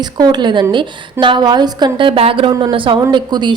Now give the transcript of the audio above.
తీసుకోవట్లేదండి. నా వాయిస్ కంటే బ్యాక్గ్రౌండ్ ఉన్న సౌండ్ ఎక్కువ.